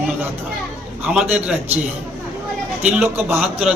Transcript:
অন্নদাতা। আমাদের রাজ্যে 3,72,000।